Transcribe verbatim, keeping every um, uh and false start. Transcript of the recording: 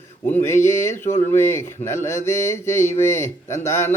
உண்மையே சொல்வேன், நல்லதே செய்வேன், தந்தானா.